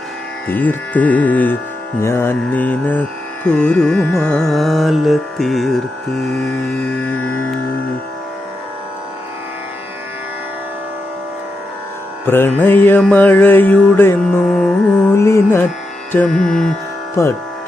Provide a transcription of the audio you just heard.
തീർത്ത് ഞാൻ നിനക്കൊരു മാല തീർത്ത്. പ്രണയമഴയുടെ നൂലിനറ്റം.